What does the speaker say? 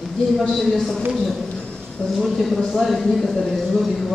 В день вашей Вьяса-пуджи позвольте прославить некоторые из многих.